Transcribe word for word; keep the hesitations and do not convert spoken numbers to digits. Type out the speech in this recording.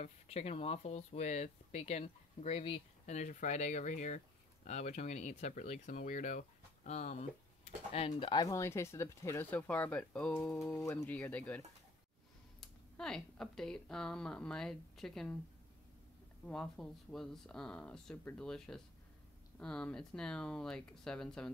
Chicken waffles with bacon, gravy, and there's a fried egg over here, uh, which I'm gonna eat separately because I'm a weirdo. Um, and I've only tasted the potatoes so far, but O M G, are they good. Hi, update. Um, my chicken waffles was, uh, super delicious. Um, it's now like seven, seven.